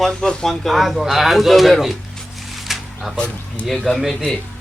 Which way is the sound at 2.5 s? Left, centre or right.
Centre.